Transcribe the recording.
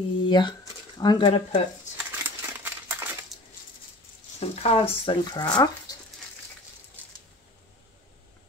Yeah, I'm going to put some Castin' Craft.